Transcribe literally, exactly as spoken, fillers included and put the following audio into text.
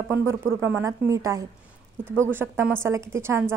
पण भरपूर प्रमाणात मीठ आहे. इथे बघू शकता मसाला किती छान झाला.